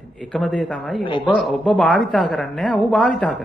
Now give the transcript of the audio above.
එකම දේ තමයි ඔබ භාවිතා කරන්නේ නැහැ, ඔහු භාවිතා කරනවා.